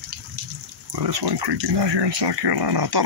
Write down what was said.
Well, this one creepy night here in South Carolina. I thought